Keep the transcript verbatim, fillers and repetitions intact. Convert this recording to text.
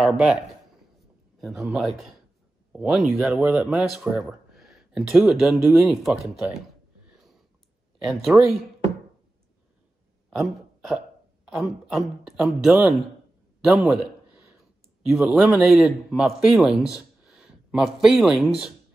Back. And I'm like, one, you gotta wear that mask forever. And two, it doesn't do any fucking thing. And three, I'm, I'm, I'm, I'm done, done with it. You've eliminated my feelings, my feelings.